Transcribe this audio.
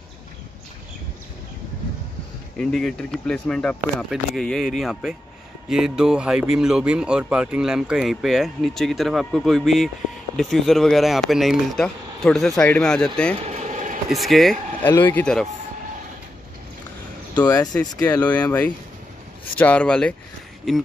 Indicator की placement आपको यहाँ पे दी गई है, एरिया यहाँ पे। ये दो high beam, low beam और पार्किंग लैम्प का यहीं पे है। नीचे की तरफ आपको कोई भी डिफ्यूज़र वगैरह यहाँ पे नहीं मिलता। थोड़े से साइड में आ जाते हैं इसके एलोए की तरफ। तो ऐसे इसके एलोए हैं भाई, स्टार वाले। इन।